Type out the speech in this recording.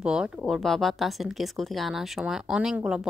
বট। ওর বাবা তাসিনকে স্কুল থেকে আনার সময় অনেকগুলো।